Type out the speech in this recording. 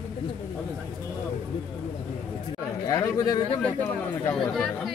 ఎడల్పు జరిగితే మొత్తం అందరం కవర్ అవుతారు.